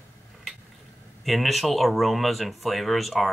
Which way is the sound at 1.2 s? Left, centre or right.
Centre.